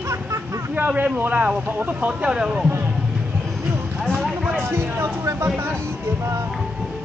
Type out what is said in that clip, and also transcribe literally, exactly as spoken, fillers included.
你不要 ram 我啦，我跑我都跑掉了哦。来来来，那么轻，要做人帮大力一点吗？